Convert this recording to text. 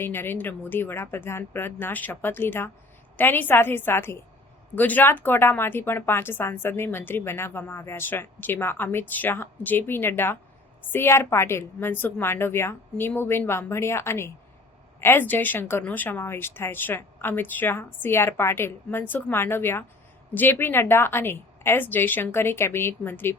નરેન્દ્ર મોદી વડાપ્રધાન પદના શપથ લીધા. તેની સાથે સાથે ગુજરાત કોટામાંથી પણ પાંચ સાંસદને મંત્રી બનાવવામાં આવ્યા છે, જેમાં Amit Shah, JP Nadda, CR Patil, Mansukh Mandaviya, Nimuben Bambhaniya અને એસ જયશંકરનો સમાવેશ થાય છે. Amit Shah, CR Patil, Mansukh Mandaviya, JP Nadda અને એસ જયશંકરે કેબિનેટ મંત્રી.